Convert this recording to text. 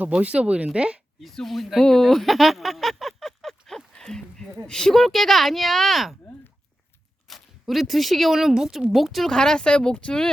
더 멋있어 보이는데? 있어 보인다니까. 오. 내가 그랬잖아. 시골개가 아니야. 우리 두식이 오늘 목줄 갈았어요, 목줄.